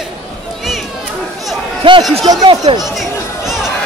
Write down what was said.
Turkey's got nothing.